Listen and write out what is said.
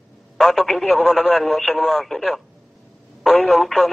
Hawatokimbia kupanda gari maishani mwake, ndio. Kwa hiyo mtu.